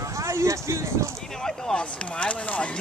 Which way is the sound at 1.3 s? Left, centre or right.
Centre.